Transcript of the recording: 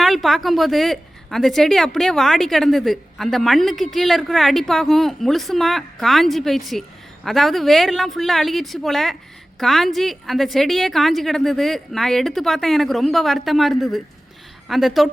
நாள் பார்க்கும்போது அந்த செடி அப்படியே வாடி கிடந்தது. அந்த மண்ணுக்கு கீழே இருக்கிற அடிப்பாகம் முழுசுமாக காஞ்சி போயிடுச்சு. அதாவது வேரெல்லாம் ஃபுல்லாக அழுகிடுச்சு போல். காஞ்சி அந்த செடியே காஞ்சி கிடந்தது. நான் எடுத்து பார்த்தேன், எனக்கு ரொம்ப வருத்தமாக இருந்தது. அந்த.